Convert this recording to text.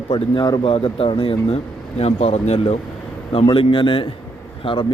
പടിഞ്ഞാറ് ഭാഗത്താണ് എന്ന് ഞാൻ പറഞ്ഞല്ലോ. നമ്മളിങ്ങനെ ഹറമിൽ.